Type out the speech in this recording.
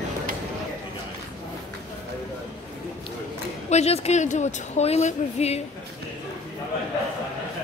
We're just going to do a toilet review.